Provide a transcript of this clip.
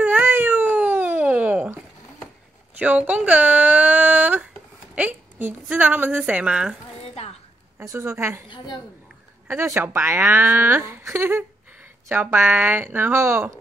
爱哟！九宫格，哎，你知道他们是谁吗？我知道。来说说看。他叫什么？他叫小白啊，小白，然后。